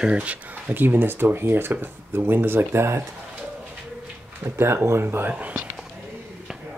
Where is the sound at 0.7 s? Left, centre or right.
Right.